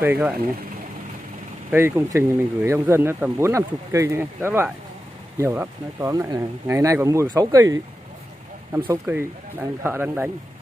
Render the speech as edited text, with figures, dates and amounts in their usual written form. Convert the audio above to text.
Cây các bạn nhé. Cây công trình mình gửi trong dân nó tầm 40-50 cây nhé, các loại nhiều lắm. Nói tóm lại là ngày nay còn mua được 6 cây, 5-6 cây đang thợ đang đánh.